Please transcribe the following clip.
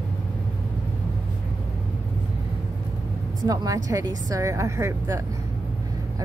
It's not my teddy, so I hope that I